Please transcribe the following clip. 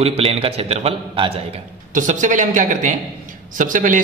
पूरी प्लेन का क्षेत्रफल आ जाएगा। तो सबसे पहले हम क्या करते हैं, सबसे पहले।